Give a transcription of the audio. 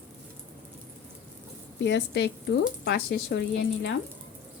পেঁয়াজটা একটু পাশে সরিয়ে নিলাম।